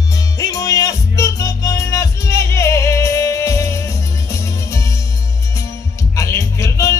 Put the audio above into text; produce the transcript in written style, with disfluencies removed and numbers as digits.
Y muy astuto con las leyes. Al infierno.